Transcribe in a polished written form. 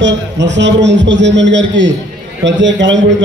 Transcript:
Narsapuram municipal chairman గారికి ప్రత్యేక కలంపూడి.